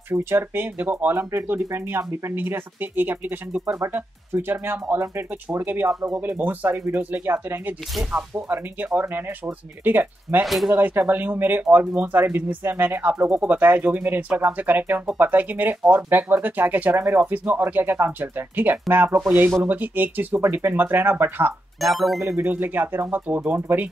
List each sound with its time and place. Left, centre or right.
0.1 s speech: right
10.4 s speech: centre
10.8 s speech: right
21.8 s speech: centre
22.4 s speech: right